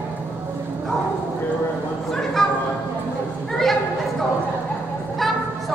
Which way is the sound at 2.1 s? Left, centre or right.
Centre.